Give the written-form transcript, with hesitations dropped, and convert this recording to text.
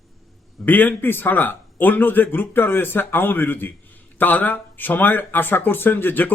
BNP ছাড়া অন্য যে গ্রুপটা রয়েছে আওয়ামী বিরোধী, তারা সময়ের আশা করছেন যে যে